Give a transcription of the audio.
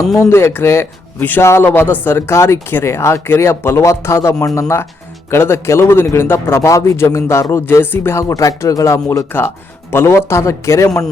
11 ಎಕರೆ ವಿಶಾಲವಾದ ಸರ್ಕಾರಿ ಕೆರೆ, ಆ ಕೆರೆಯ ಫಲವತ್ತಾದ ಮಣ್ಣನ್ನು ಕಳೆದ ಕೆಲವು ದಿನಗಳಿಂದ ಪ್ರಭಾವಿ ಜಮೀನ್ದಾರರು JCB ಹಾಗೂ ಟ್ರ್ಯಾಕ್ಟರ್ಗಳ ಮೂಲಕ ಫಲವತ್ತಾದ ಕೆರೆ ಮಣ್ಣನ್ನು.